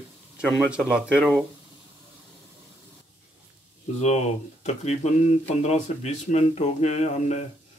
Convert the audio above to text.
चम्मच चलाते रहो। जो तकरीबन 15 से 20 मिनट हो गए हैं हमने।